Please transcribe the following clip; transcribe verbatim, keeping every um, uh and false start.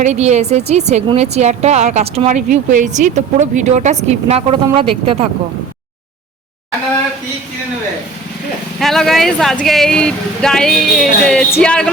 দিয়ে এসেছি সেগুনের চেয়ারটা, আর কাস্টমার রিভিউ পেয়েছি। তো পুরো ভিডিওটা স্কিপ না করে তোমরা দেখতে থাকো। হ্যালো গাইস, আজকে এই ডাই চেয়ারগুলো।